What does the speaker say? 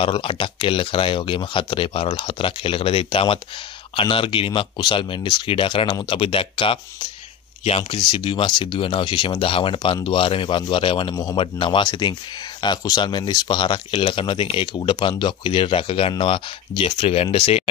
පාරවල් 8ක් එල්ල කරා. ඒ වගේම හතරේ පාරවල් 4ක් එල්ල කරා. ඉතින් ඉතාමත් අනර්ඝ ඉනිමක් කුසල් මෙන්ඩිස් ක්‍රීඩා කරා. නමුත් අපි දැක්කා යම්කිසි සිදුවීමක් සිදු වෙනවා. විශේෂයෙන්ම 10 වන පන්දු වාරයේ මේ පන්දු වාරය යවන්නේ මොහමඩ් නවාස්. ඉතින් කුසල් මෙන්ඩිස් පහරක් එල්ල කරනවා. ඉතින් ඒක උඩ පන්දුවක් විදිහට රැක ගන්නවා ජෙෆ්‍රි වැන්ඩසේ.